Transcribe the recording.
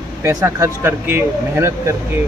पैसा खर्च करके, मेहनत करके।